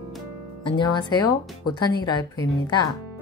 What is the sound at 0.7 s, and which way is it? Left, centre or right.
Speech, centre.